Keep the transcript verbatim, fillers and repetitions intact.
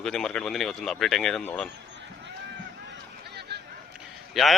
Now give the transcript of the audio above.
Ugadi market ಬಂದಿನಿ. ಇವತ್ತೊಂದು update ಹೆಂಗಿದೆ ಅಂತ ನೋಡೋಣ. ಯಾವ.